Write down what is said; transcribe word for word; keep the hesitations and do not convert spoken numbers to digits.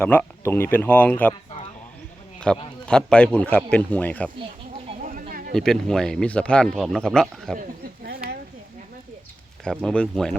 ครับเนาะตรงนี้เป็นห้องครับ ครับทัดไปพุ่นครับเป็นห่วยครับ นี่เป็นห่วยมีสะพานพร้อมเนาะครับเนาะครับ ครับมาเบิ่งห่วย